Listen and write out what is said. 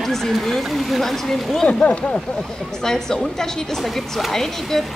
Die Seelöwen, die gehören zu den Ohrenrobben. Was da jetzt der Unterschied ist, da gibt es so einige.